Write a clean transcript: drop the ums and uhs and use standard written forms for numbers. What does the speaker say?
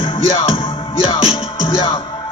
Yeah, yeah, yeah.